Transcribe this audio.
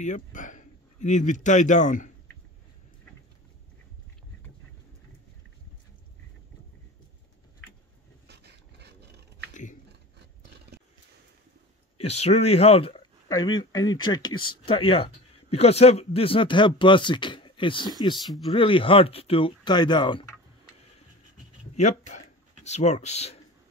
Yep, it needs to be tied down. Okay. It's really hard. I mean, I need to check. It's yeah, because have this not have plastic. It's really hard to tie down. Yep, this works.